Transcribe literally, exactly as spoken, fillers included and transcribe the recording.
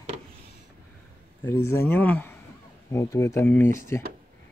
Резанем вот в этом месте.